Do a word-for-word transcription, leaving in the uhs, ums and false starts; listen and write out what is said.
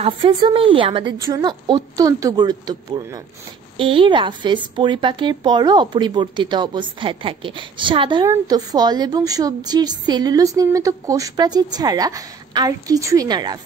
রাফেজও mainly আমাদের জন্য অত্যন্ত গুরুত্বপূর্ণ। এই রাফেজ পরিপাকের পরও অপরিবর্তিত অবস্থায় থাকে। সাধারণত ফল এবং সবজির সেলুলোজ নির্মিত কোষ প্রাচীর ছাড়া আর কিছুই না। রাফ।